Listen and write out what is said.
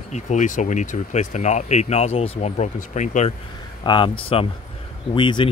equally, so we need to replace the 8 nozzles, 1 broken sprinkler, some weeds in